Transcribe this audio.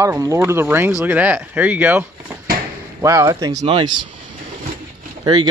Of them. Lord of the Rings, look at that. Here you go. Wow, that thing's nice. There you go.